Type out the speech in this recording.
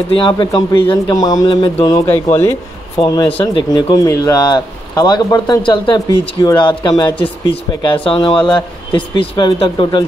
तो यहाँ पे कंपेरिजन के मामले में दोनों का इक्वली फॉर्मेशन देखने को मिल रहा है। अब आगे बढ़ते हैं, चलते हैं पिच की ओर। आज का मैच इस पिच पे कैसा होने वाला है? तो इस पिच पे अभी तक टोटल